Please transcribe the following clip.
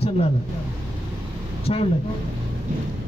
చూడండి.